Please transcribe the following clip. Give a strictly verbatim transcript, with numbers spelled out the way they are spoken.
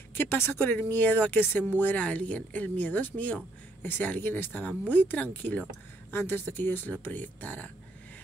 ¿Qué pasa con el miedo a que se muera alguien? El miedo es mío. Ese alguien estaba muy tranquilo antes de que yo se lo proyectara.